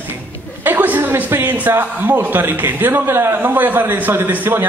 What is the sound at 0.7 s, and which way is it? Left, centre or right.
A man's voice, right.